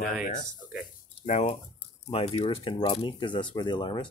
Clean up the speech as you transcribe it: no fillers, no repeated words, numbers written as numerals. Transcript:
Nice. Okay. Now my viewers can rob me because that's where the alarm is.